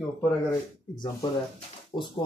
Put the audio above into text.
के ऊपर अगर एग्जांपल है उसको।